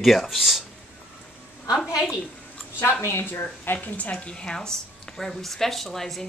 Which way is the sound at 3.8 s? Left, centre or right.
Left.